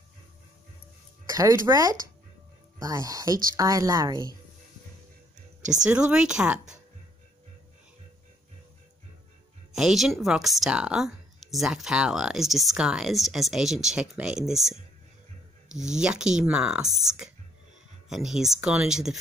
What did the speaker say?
Code Red by H.I. Larry. Just a little recap. Agent Rockstar, Zach Power, is disguised as Agent Checkmate in this yucky mask. And he's gone into the